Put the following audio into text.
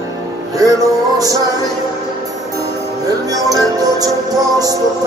E lo sai, nel mio letto c'è un posto.